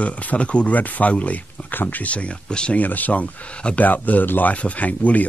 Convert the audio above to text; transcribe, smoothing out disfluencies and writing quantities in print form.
A fellow called Red Foley, a country singer, was singing a song about the life of Hank Williams.